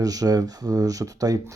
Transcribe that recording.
Że tutaj.